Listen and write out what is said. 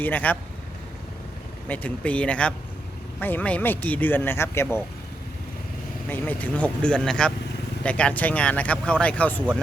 นะครับ ไม่ถึงปีนะครับ ไม่กี่เดือนนะครับ แกบอก ไม่ถึง 6 เดือนนะครับ แต่การใช้งานนะครับ เข้าไร่เข้าสวน